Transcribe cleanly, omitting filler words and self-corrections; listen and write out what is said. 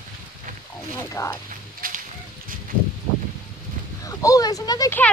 Oh my god. Oh, there's another cat.